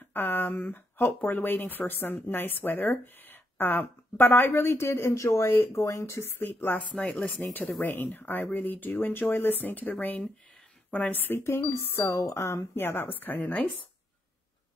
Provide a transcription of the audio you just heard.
Hope we're waiting for some nice weather. But I really did enjoy going to sleep last night listening to the rain. I really do enjoy listening to the rain when I'm sleeping. So, yeah, that was kind of nice.